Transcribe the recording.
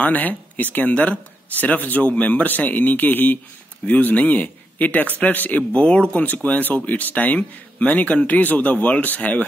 है, इसके अंदर सिर्फ जो मेंबर्स हैं इन्हीं के ही व्यूज नहीं है। It express a broad consequence of its time. Many countries of the world have